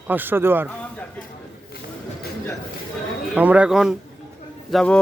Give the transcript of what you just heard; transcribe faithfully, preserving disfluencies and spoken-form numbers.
অশ্বদুয়ার। আমরা এখন যাব।